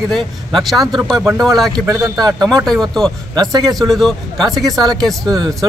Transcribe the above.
ಲಕ್ಷಾಂತರ ರೂಪಾಯಿ ಬಂಡವಾಳ ಹಾಕಿ ಬೆಳೆದಂತಹ ಟೊಮಾಟೊ ಇವತ್ತು ರಸ್ತೆಗೆ ಸುಳಿದು ಖಾಸಗಿ ಸಾಲಕ್ಕೆ.